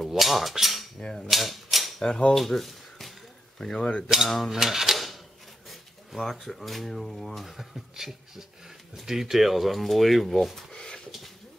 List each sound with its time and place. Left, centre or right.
0.1 s speech: centre
0.9 s speech: centre
1.3 s typewriter: centre
2.0 s speech: centre
2.3 s speech: centre
3.5 s speech: centre
4.3 s speech: centre
4.6 s speech: centre
4.9 s a sound: centre
5.7 s speech: centre
7.4 s speech: centre